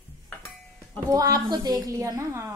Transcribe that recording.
वो आपको देख लिया ना। हाँ।